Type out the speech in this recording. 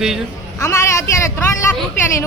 થઈ છે? અમારે અત્યારે 3 લાખ રૂપિયાની.